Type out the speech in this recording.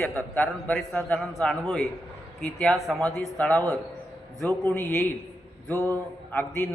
येतात, कारण बरेचसा जणांचा अनुभव आहे की त्या समाधी स्थळावर जो कोणी येईल, जो अगदी.